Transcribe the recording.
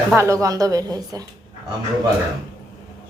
ভালো গন্ধ বের হয়েছে। আম্রপালি আম।